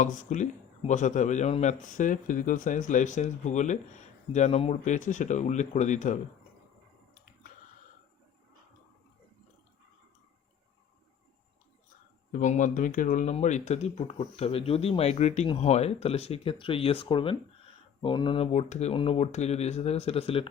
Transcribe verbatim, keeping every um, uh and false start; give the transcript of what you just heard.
মার্কসগুলি বসাতে হবে। যেমন ম্যাথসে, physical science, life science, ভূগোলে যা নম্বর পেয়েছে সেটা উল্লেখ করে দিতে হবে। এবং মাধ্যমিকের রোল নম্বর ইত্যাদি পুট করতে হবে। যদি মাইগ্রেটিং হয় তাহলে সেই ক্ষেত্রে ইয়েস করবেন, বা অন্যান্য বোর্ড থেকে অন্য বোর্ড থেকে যদি এসে থাকে সেটা সিলেক্ট।